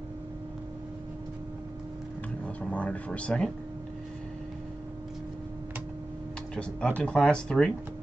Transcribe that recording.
I lost my monitor for a second. Justin Upton, Class 3.